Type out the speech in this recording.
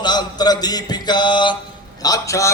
Deepika.